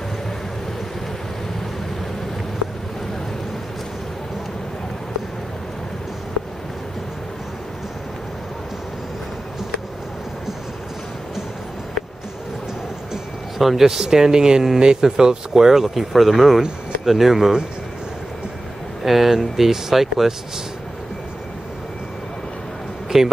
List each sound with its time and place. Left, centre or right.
13.6 s speech: centre
13.8 s speech: centre
19.0 s speech: centre
23.0 s a sound: centre